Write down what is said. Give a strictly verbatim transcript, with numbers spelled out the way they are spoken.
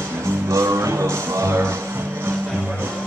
The ring of fire.